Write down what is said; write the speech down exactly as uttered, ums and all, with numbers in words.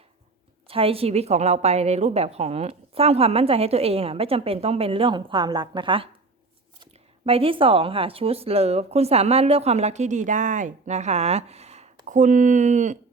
ใช้ชีวิตของเราไปในรูปแบบของสร้างความมั่นใจให้ตัวเองอ่ะไม่จำเป็นต้องเป็นเรื่องของความรักนะคะ ใบที่สองค่ะ choose love คุณสามารถเลือกความรักที่ดีได้นะคะ คุณ